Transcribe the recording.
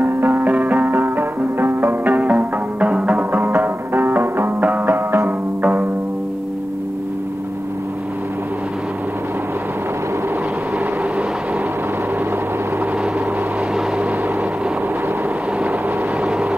(no speech)